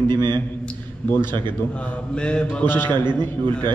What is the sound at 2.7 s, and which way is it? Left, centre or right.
Speech, left.